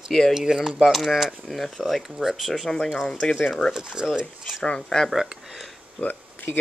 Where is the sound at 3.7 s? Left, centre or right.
Centre.